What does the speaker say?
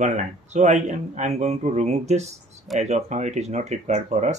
One line. So I'm going to remove this. As of now it is not required for us.